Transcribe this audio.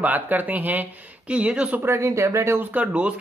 बात करते हैं कि ये जो सुप्राडिन टैबलेट है उसका डोज।